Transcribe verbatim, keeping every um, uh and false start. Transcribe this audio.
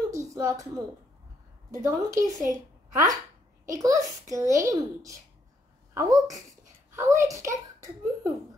Does not move. The donkey said, "Huh? It was strange. How it, how it cannot move?"